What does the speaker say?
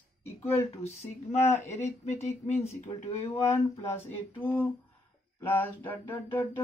Equal to sigma arithmetic means equal to a1 plus a2 plus dot dot dot.